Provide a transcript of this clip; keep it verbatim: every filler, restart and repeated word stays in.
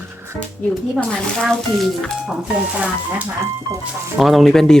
อยู่ที่ประมาณ เก้า ปีของโครงการนะคะโครงการ อ๋อ ตรงนี้เป็น